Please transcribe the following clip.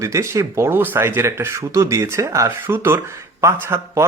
দিতে সে বড় সাইজের একটা সুতো দিয়েছে, আর সুতোর 5 হাত পর।